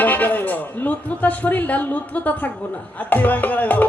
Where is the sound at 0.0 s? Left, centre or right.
Left.